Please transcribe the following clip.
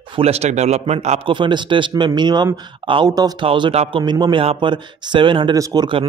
Full stack development. आपको friend इस test में minimum out of 1000 आपको मिनिमम यहाँ पर 700 स्कोर करना।